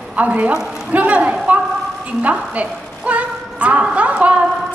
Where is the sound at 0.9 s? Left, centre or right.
Right.